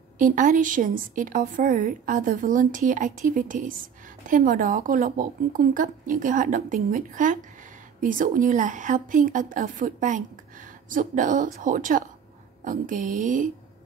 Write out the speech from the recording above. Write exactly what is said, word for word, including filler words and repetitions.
In addition, it offered other volunteer activities. Thêm vào đó, câu lạc bộ cũng cung cấp những cái hoạt động tình nguyện khác, ví dụ như là helping at a food bank, giúp đỡ, hỗ trợ ở cái.